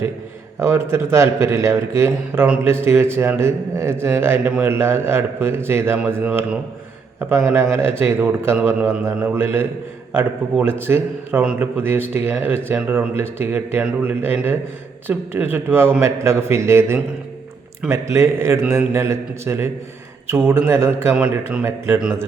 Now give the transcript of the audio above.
ഓരോരുത്തരുടെ താല്പര്യമില്ല, അവർക്ക് റൗണ്ടിൽ ഇഷ്ടിക വെച്ചാണ്ട് അതിന്റെ മുകളിൽ അടുപ്പ് ചെയ്താൽ മതി എന്ന് പറഞ്ഞു. അപ്പോൾ അങ്ങനെ അങ്ങനെ ചെയ്ത് കൊടുക്കാമെന്ന് പറഞ്ഞ് വന്നതാണ്. ഉള്ളിൽ അടുപ്പ് പൊളിച്ച് റൗണ്ടിൽ പുതിയ ഇഷ്ടിക വെച്ചാണ്ട് റൗണ്ടിൽ ഇഷ്ടിക കെട്ടിയാണ്ട് ഉള്ളിൽ അതിന്റെ ചുറ്റുഭാഗം മെറ്റലൊക്കെ ഫില്ല് ചെയ്ത്, മെറ്റൽ ഇടുന്നതെന്തിനാണെന്ന് വെച്ചാൽ ചൂട് നിലനിൽക്കാൻ വേണ്ടിയിട്ടാണ് മെറ്റലിടുന്നത്.